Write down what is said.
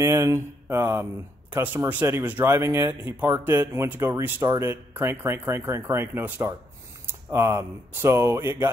In, customer said he was driving it, he parked it and went to go restart it. Crank, crank, crank, crank, crank, no start. So it got